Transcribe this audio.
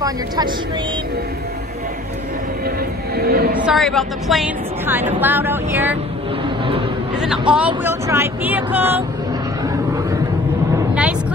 On your touchscreen. Sorry about the planes, it's kind of loud out here. It's an all-wheel drive vehicle. Nice.